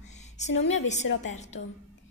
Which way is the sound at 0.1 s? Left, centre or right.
Centre.